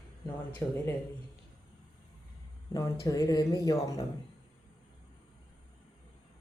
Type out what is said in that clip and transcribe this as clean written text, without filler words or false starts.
นอนเฉยเลย นอนเฉยเลยไม่ยอมหรอก